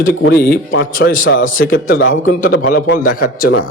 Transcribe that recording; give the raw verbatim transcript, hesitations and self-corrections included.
যদি করি পাঁচ ছয় সাত, সেক্ষেত্রে রাহু কিন্তু একটা ভালো ফল দেখাচ্ছে না।